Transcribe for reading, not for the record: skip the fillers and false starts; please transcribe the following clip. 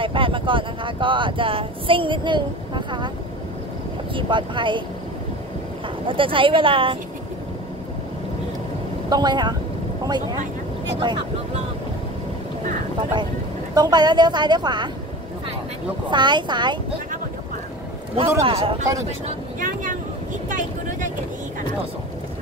าย8มาก่อนนะคะ ก็อาจจะซิ่งนิดนึงนะคะ ขับขี่ปลอดภัย ค่ะเราจะใช้เวลา ตรงไปค่ะตรงไปอีกนะตรงไป ขับรอบ ตรงไป ตรงไปแล้วเลี้ยวซ้ายเลี้ยวขวา ซ้ายซ้าย นะคะบอกเลี้ยวขวา 戻るんでしょ、帰るんでしょ。ยังยัง一回来るだけでいいから。あ、そう。